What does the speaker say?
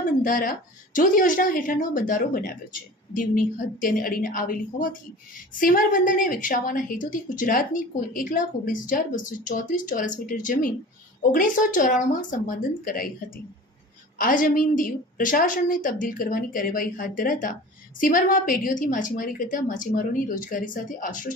બંધારા જૂથ યોજના હેઠળનો બંધારો બનાવ્યો છે. દીવની હદ તેને અડીને આવેલી હોવાથી સીમર બંદરને વિકસાવવાના હેતુથી ગુજરાતની કુલ 1,19,234 ચોરસ મીટર જમીન 1994માં સંપાદન કરાઈ હતી. આ જમીન દીવ પ્રશાસનને તબદીલ કરવાની કાર્યવાહી હાથ ધરાતા સીમરમાં પેઢીઓથી માછીમારી કરતા માછીમારોની રોજગારી સાથે આશરો.